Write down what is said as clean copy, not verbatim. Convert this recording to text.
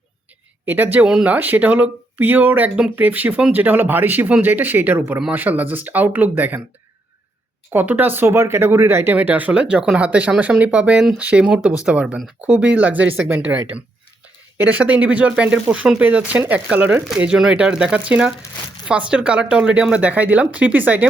এটার যে ওড়না সেটা হলো পিওর একদম ক্রেপ শিফন, যেটা হলো ভারী শিফন যেটা, সেইটার উপরে। মাশাল্লাহ, জাস্ট আউটলুক দেখেন কতটা সোবার ক্যাটাগরির আইটেম এটা আসলে। যখন হাতে সামনাসামনি পাবেন সেই মুহূর্তে বুঝতে পারবেন, খুবই লাক্সারি সেগমেন্টের আইটেম। এটার সাথে ইন্ডিভিজুয়াল প্যান্টের পোর্শন পেয়ে যাচ্ছেন এক কালারের, এই জন্য এটা আর দেখাচ্ছি না। ফার্স্টের কালারটা অলরেডি আমরা দেখাই দিলাম, 3 পিস আইটেম।